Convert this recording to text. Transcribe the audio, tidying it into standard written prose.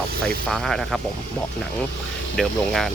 ไฟฟ้านะครับผมเบาะหนังเดิมโรงงาน